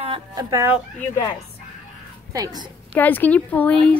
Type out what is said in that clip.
Not about you guys. Thanks. Guys, can you please?